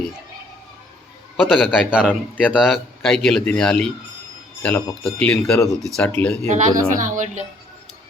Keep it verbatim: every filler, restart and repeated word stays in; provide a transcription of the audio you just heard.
होतं का काय कारण ते? आता काय केलं तिने, आली, त्याला फक्त क्लीन करत होती, चाटलं एक दोन त्याला नसून वेळा. आवडलं.